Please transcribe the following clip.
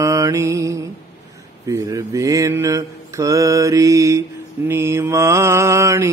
फिर बिन खरी निमाणी।